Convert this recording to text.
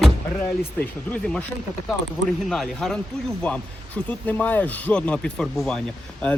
Реалістично. Друзі, машинка така от в оригіналі. Гарантую вам, що тут немає жодного підфарбування.